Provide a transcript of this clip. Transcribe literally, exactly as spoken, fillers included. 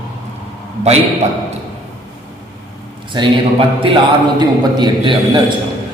By பத்து. சரிங்க. இப்போ பத்தில் அறுநூற்றி முப்பத்தி எட்டு அப்படின்னு வச்சுக்கணும்.